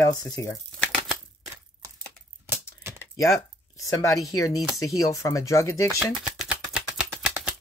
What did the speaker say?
Else is here? Yep. Somebody here needs to heal from a drug addiction.